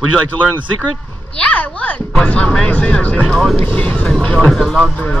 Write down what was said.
Would you like to learn the secret? Yeah, I would. It was amazing. I think all the kids enjoyed a lot the